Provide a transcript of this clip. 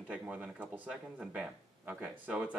Take more than a couple seconds and bam. Okay, so it's